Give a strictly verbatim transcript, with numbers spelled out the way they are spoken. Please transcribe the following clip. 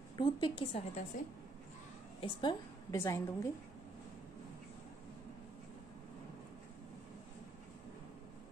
Toothpick की सहायता से इस पर डिज़ाइन दूंगी।